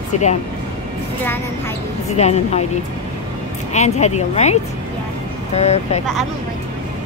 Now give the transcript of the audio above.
Zidane. Zidane and Heidi. Zidane and Heidi. And Hadil, right? Yeah. Perfect. But I don't like.